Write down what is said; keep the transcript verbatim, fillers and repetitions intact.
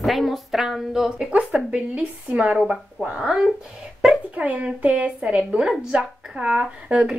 Stai mostrando? E questa bellissima roba qua praticamente sarebbe una giacca eh, grigia.